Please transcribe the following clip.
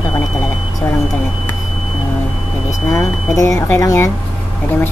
Connect talaga. Kasi walang internet. So, release lang. Pwede, okay lang yan. Pwede mo.